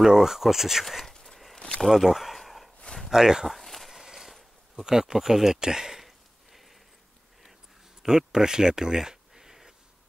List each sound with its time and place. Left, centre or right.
0.0 s speech: centre
0.8 s speech: centre
1.2 s a sound: centre
3.1 s speech: centre
3.4 s a sound: centre
4.0 s mechanisms: centre
4.7 s speech: centre
8.0 s speech: centre